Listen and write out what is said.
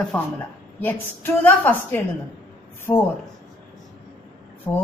Formula x2 தான் first எழுதணும். 4.